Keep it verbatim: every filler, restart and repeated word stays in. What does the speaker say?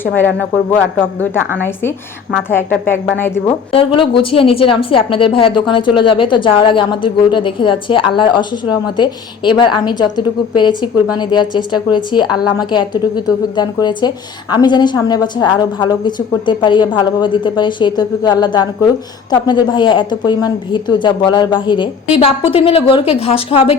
সেমাই রান্না করবো আর টক দইটা আনাইছি, মাথায় একটা প্যাক বানাই দিব। গুলো গুছিয়ে নিচে নামছি, আপনাদের ভাইয়া দোকানে চলে যাবে। তো যাওয়ার আগে আমাদের গরুটা দেখে যাচ্ছে। আল্লাহর অশেষ রহমতে এবার আমি যতটুকু পেরেছি কুরবানি দেওয়ার চেষ্টা করেছি, আল্লাহ আমাকে এতটুকু তৌফিক দান করেছে। আমি জানি সামনের বছর আরও ভালো কিছু করতে পারি বা ভালোভাবে দিতে পারি, সেই তৌফিক আল্লাহ দান করুক। তো আপনাদের ভাইয়া এত পরিমাণ ভীতু যা বলার বাহিরে। এই বাপ্পুতে মিলে গরুকে ঘাস খাওয়াবে।